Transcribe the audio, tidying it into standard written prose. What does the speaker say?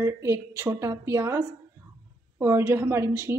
एक छोटा प्याज और जो हमारी मशीन।